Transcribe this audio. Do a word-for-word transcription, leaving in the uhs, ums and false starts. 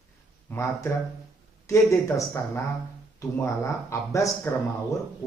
मात्र ते देत असताना तुम्हाला अभ्यासक्रमावर.